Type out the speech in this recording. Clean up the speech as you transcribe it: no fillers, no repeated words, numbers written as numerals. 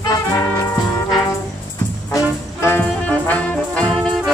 (no speech)